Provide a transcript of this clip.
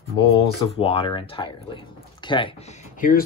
Moles of water entirely. Okay, here's